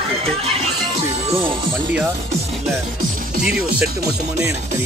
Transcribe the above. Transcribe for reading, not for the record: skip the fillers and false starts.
Okay, so இது வெறும் வண்டியா இல்லை ஸ்டீரியோ செட்டு மட்டுமானே எனக்கு தெரியல.